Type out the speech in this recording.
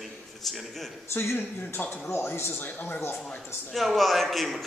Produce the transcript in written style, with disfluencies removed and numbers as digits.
if it's any good. So you didn't talk to him at all? He's just like, I'm going to go off and write this thing. Yeah, well, I gave him a